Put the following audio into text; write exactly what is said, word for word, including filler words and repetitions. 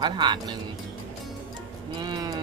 ถาดหนึ่ง อืม